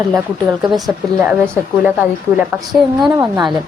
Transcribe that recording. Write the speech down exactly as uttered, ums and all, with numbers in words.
അല്ല, കുട്ടികൾക്ക് വിശപ്പില്ല, വിശക്കൂല, കഴിക്കൂല. പക്ഷേ എങ്ങനെ വന്നാലും.